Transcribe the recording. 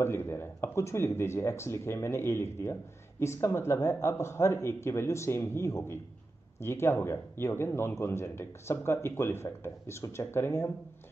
लिख देना है। अब कुछ भी लिख दीजिए, एक्स लिखे, मैंने ए लिख दिया, इसका मतलब है अब हर एक की वैल्यू सेम ही होगी। ये क्या हो गया, ये हो गया नॉन कॉन्जेनरिक, सबका इक्वल इफेक्ट है। इसको चेक करेंगे हम।